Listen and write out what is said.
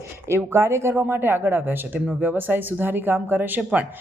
એવું કાર્ય કરવા માટે આગળ આવ્યા છે. તેમનો વ્યવસાય સુધારી કામ કરે છે, પણ.